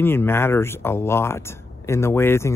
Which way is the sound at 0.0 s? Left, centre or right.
Centre.